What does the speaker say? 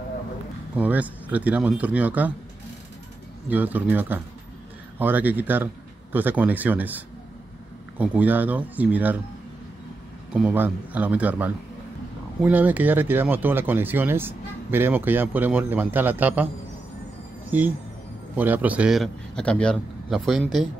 Como ves, retiramos un tornillo acá y otro tornillo acá. Ahora hay que quitar todas estas conexiones con cuidado y mirar cómo van al momento de armarlo. Una vez que ya retiramos todas las conexiones, veremos que ya podemos levantar la tapa y poder proceder a cambiar la fuente.